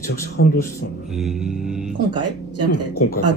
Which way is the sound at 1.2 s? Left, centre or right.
Centre.